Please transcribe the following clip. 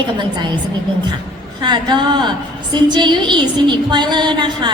กำลังใจสักนิดนึงค่ะ ค่ะก็ซินเจียยู่อี่ซินนี้ฮวดไช้นะคะ。